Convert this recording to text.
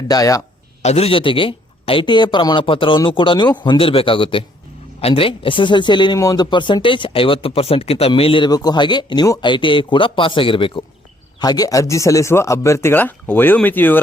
ಕಡ್ಡಾಯ. ಅದ್ರ ಜೊತೆಗೆ ITI ಪ್ರಮಾಣ ಪತ್ರವನ್ನು ಕೂಡ ನೀವು ಹೊಂದಿರಬೇಕಾಗುತ್ತೆ. ಅಂದರೆ SSLಸಿಯಲ್ಲಿ ನಿಮ್ಮ ಒಂದು ಪರ್ಸೆಂಟೇಜ್ 50%ಕ್ಕಿಂತ ಮೇಲಿರಬೇಕು. ಹಾಗೆ ನೀವು ITI ಕೂಡ ಪಾಸ್ ಆಗಿರಬೇಕು. ಹಾಗೆ ಅರ್ಜಿ ಸಲ್ಲಿಸುವ ಅಭ್ಯರ್ಥಿಗಳ ವಯೋಮಿತಿ ವಿವರ.